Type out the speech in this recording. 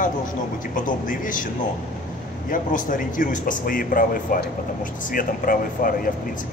Должно быть и подобные вещи, но я просто ориентируюсь по своей правой фаре, потому что светом правой фары я, в принципе,